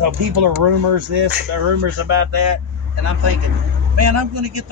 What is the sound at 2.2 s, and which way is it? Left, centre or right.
Speech, right.